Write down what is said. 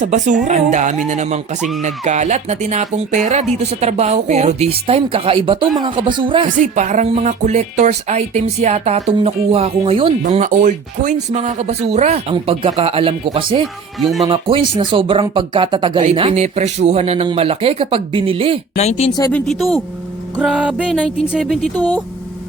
Sa basura. Ang dami na naman kasing nagkalat na tinapong pera dito sa trabaho ko. Pero this time, kakaiba to, mga kabasura. Kasi parang mga collector's items yata tong nakuha ko ngayon. Mga old coins, mga kabasura. Ang pagkakaalam ko kasi, yung mga coins na sobrang pagkatatagal ay na, pinepresyuhan na ng malaki kapag binili. 1972! Grabe, 1972 oh.